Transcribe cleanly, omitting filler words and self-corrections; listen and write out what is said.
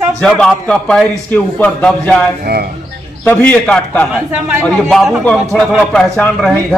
जब आपका पैर इसके ऊपर दब जाए तभी ये काटता है। और ये बाबू को हम थोड़ा थोड़ा पहचान रहे हैं। इधर।